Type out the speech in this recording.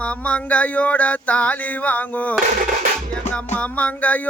மங்கையோட தாலி வாங்கும், எங்க அம்மா மங்கையோ.